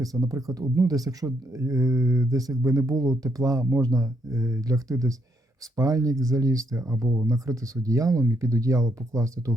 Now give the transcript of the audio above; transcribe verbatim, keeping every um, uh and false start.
Наприклад, одну десь, якщо е, десь якби не було тепла, можна е, лягти десь в спальник залізти або накритися одіялом і під одіяло покласти ту.